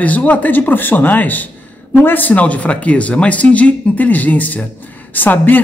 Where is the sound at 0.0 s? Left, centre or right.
Left.